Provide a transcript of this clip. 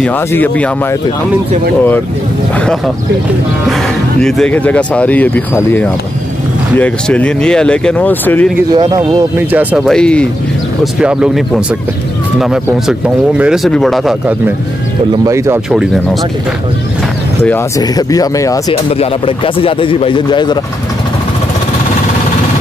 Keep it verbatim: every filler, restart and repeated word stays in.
यहाँ से अभी हम आए थे और ये देखे जगह सारी अभी खाली है यहाँ पर। ये एक ऑस्ट्रेलियन ये है, लेकिन वो ऑस्ट्रेलियन की जो है ना वो अपनी जैसा भाई उस पर आप लोग नहीं पहुँच सकते, ना मैं पहुँच सकता हूँ। वो मेरे से भी बड़ा था कद में, और लंबाई तो आप छोड़ ही देना उसकी। तो यहाँ से अभी हमें यहाँ से अंदर जाना पड़ेगा। कैसे जाते जी भाईजान, जाए ज़रा।